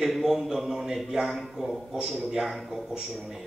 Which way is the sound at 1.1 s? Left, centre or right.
Centre.